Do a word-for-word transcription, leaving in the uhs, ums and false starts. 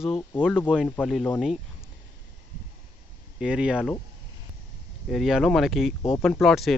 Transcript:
Old బోయిన్పల్లిలోని ఏరియాలో ఏరియాలో మనకి open plot sale.